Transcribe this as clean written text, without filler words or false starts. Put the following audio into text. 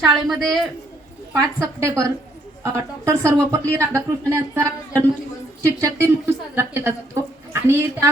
शाळेमध्ये 5 September doctor Sarvepalli Radhakrishnan यांचा जन्मदिवस शिक्षक दिन म्हणून साजरा केला जातो आणि त्या.